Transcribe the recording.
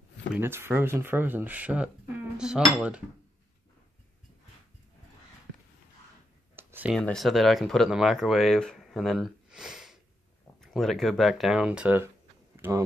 I mean, it's frozen, frozen shut, solid. See, and they said that I can put it in the microwave and then let it go back down to